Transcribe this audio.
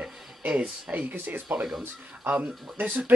is, hey, you can see it's polygons. There's a bit.